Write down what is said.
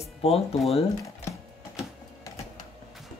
Ball tool.